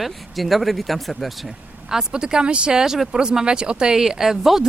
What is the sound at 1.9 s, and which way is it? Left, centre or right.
Speech, centre.